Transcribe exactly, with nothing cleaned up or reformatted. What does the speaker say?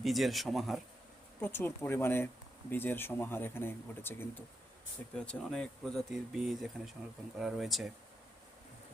বীজের সমাহার, প্রচুর পরিমাণে বীজের সমাহার এখানে ঘটেছে কিন্তু দেখতে পাচ্ছেন অনেক প্রজাতির বীজ এখানে সংরক্ষণ করা রয়েছে।